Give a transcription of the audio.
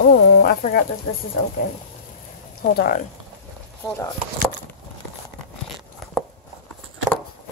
Oh, I forgot that this is open. Hold on. Hold on.